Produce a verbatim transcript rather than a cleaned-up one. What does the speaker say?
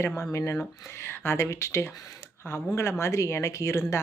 மின்னணும். அதை விட்டுட்டு அவங்கள மாதிரி எனக்கு இருந்தால்.